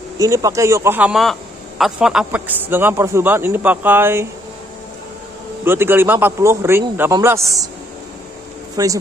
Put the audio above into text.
Ini pakai Yokohama Advan Apex dengan profil ban ini pakai 235 40 ring 18. Finishing.